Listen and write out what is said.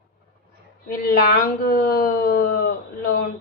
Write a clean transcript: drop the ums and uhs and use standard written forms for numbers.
వీళ్ళు లాంగ్లో.